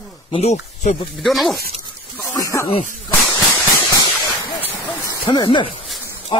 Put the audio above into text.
Mundu, so video namo. Hame, hame.